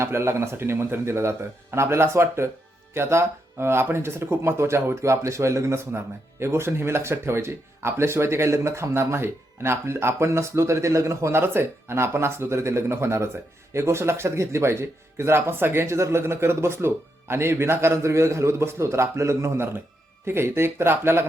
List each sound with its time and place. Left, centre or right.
0.0 s speech: right